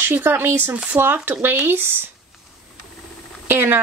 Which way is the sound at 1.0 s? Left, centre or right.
Right.